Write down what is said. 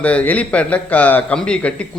அந்த ஹெலிபேடில் கம்பியை கட்டி.